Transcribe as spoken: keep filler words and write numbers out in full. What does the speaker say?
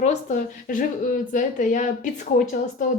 Просто жив, знаєте, я підскочила з того.